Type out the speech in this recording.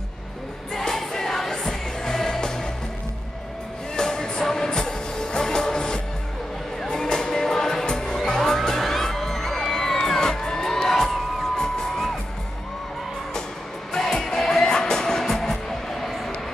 Dancing on the ceiling. Every time we touch, I'm on. You make me wanna.